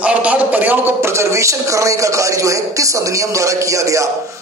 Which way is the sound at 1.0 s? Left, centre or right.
Right.